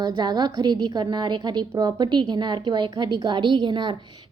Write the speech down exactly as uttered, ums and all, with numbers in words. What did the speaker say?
जागा खरेदी करणार, एखादी प्रॉपर्टी घेणार किंवा एखादी गाडी घेणार.